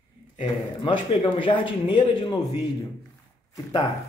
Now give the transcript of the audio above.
Nós pegamos jardineira de novilho, que está